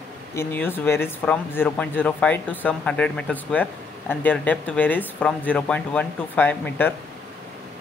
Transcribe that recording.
In use varies from 0.05 to some 100 meter square and their depth varies from 0.1 to 5 meter.